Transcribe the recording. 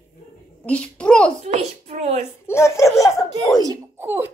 Ești prost! Tu ești prost! Nu trebuia să pui!